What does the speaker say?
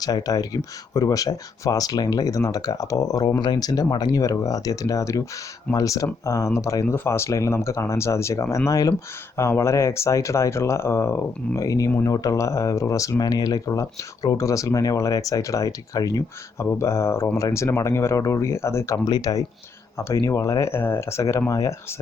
ആയിട്ടായിരിക്കും ഒരുപക്ഷെ ഫാസ്റ്റ് ലൈനിൽ ഇത് നടക്കുക. അപ്പോൾ റോമൻ റെയിൻസിന്റെ മടങ്ങി വരവ്, അദ്ദേഹത്തിന്റെ അതൊരു മത്സരം എന്ന് പറയുന്നത് ഫാസ്റ്റ് ലൈനിൽ നമുക്ക് കാണാൻ സാധിച്ചേക്കാം. എന്നായാലും വളരെ എക്സൈറ്റഡ് ആയിട്ടുള്ള ഇനി മുന്നോട്ടുള്ള ഒരു റെസിൽമാനിയയിലേക്കുള്ള റോഡ് ടു റെസിൽമാനിയ വളരെ എക്സൈറ്റഡ് ആയിട്ട് കഴിഞ്ഞു. അപ്പോൾ റോമൻ റെയിൻസിന്റെ മടങ്ങി വരവോടുകൂടി അത് കംപ്ലീറ്റ് ആയി. അപ്പോൾ ഇനി വളരെ രസകരമായ.